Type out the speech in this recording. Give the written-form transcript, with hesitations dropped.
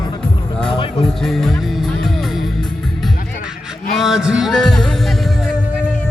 কাগজে মাঝিরে।